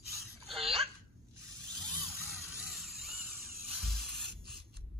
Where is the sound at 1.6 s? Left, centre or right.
Centre.